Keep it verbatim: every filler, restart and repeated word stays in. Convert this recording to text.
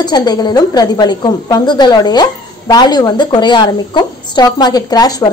சந்தைகளிலும் பிரதிபலிக்கும். பங்குகளுடைய வேல்யூ வந்து குறைய ஆரம்பிக்கும். Stock market crash.